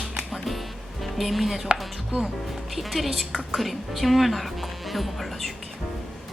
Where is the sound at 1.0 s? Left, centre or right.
Centre.